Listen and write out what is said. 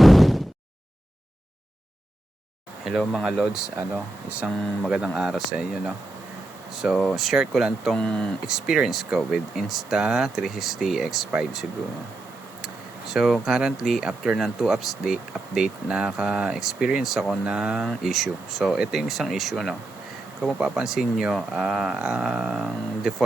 Hello mga Lods, isang magandang araw sa inyo, no. So, share ko lang tong experience ko with Insta360 X5 siguro. So, currently, after ng 2 update, naka-experience ako ng issue. So, ito yung isang issue, no. Kung mapapansin nyo, ang default